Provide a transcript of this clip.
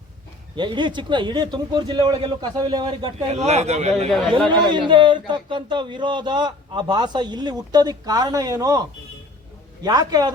ಇಡೀ ತುಮಕೂರು ಜಿಲ್ಲೆ ಒಳಗೆಲ್ಲೂ ಕಸ ವಿಲೇವಾರಿ ಘಟಕ ಇಲ್ವಾ? ಎಲ್ಲೂ ಹಿಂದೆ ಇರ್ತಕ್ಕಂಥ ವಿರೋಧ, ಆ ಭಾಸ ಇಲ್ಲಿ ಹುಟ್ಟೋದಕ್ಕೆ ಕಾರಣ ಏನು? ಯಾಕೆ?